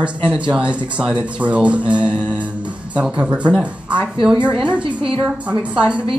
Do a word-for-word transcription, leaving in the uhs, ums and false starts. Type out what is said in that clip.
Energized, excited, thrilled, and that'll cover it for now. I feel your energy, Peter. I'm excited to be